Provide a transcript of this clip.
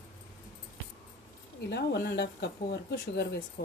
ఇలా 1.5 కప్పు వరకు షుగర్ వేసుకోవాలి.